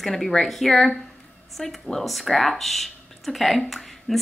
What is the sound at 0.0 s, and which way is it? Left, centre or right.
Speech, centre.